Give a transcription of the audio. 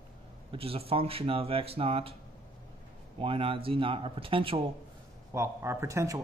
which is a function of x naught, y naught, z naught, our potential